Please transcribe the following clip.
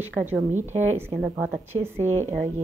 का जो मीट है इसके अंदर बहुत अच्छे से ये।